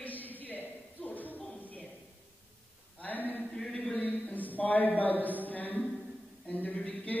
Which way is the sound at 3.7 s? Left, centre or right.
Left.